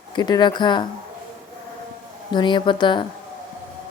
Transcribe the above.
কেটে রাখা ধনিয়া পাতা।